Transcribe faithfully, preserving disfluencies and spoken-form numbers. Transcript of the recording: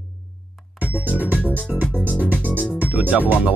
Do a double on the